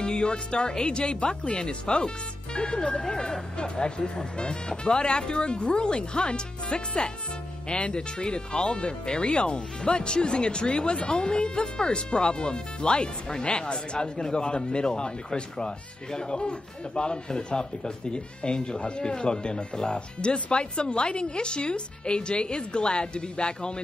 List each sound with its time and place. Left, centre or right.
0.0 s speech: left